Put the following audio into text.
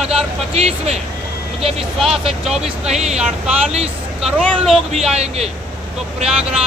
2025 में मुझे विश्वास है 24 नहीं 48 करोड़ लोग भी आएंगे तो प्रयागराज।